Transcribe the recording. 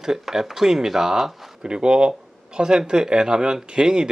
F입니다. 그리고 %n 하면 개행이.